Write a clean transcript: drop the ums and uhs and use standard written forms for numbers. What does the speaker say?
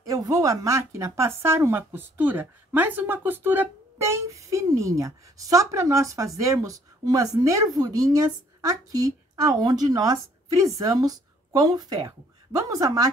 Eu vou à máquina passar uma costura, mas uma costura bem fininha, só para nós fazermos umas nervurinhas aqui aonde nós frisamos com o ferro. Vamos à máquina.